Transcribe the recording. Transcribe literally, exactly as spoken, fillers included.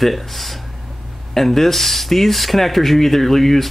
This. And this, these connectors you either use